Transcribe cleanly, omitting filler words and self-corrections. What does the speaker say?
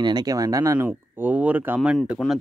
நினைக்க வேண்டாம். நான் ஒவ்வொரு கமெண்ட்டுக்கும் நான்.